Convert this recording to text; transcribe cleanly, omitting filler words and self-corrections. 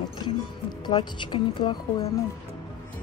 Смотрим. Вот платьичко неплохое. Ну,